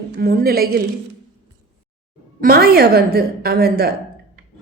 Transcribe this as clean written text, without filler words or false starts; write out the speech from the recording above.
முன்னிலையில் மாயா வந்து அமர்ந்தாள்.